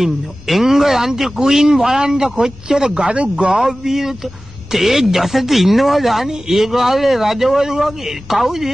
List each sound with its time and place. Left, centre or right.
0.0 s speech: centre
3.1 s speech: right
3.5 s speech: centre